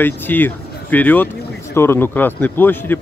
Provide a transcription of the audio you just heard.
Пойти вперед в сторону Красной площади.